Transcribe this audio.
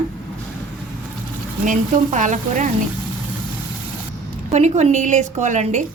మెంతం పాలకూర అన్నీ కొన్ని కొన్ని నీళ్ళు వేసుకోవాలండి.